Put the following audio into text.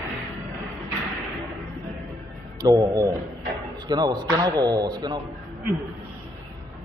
오, 오. 스캔하고, 스캔하고, 스캔하고.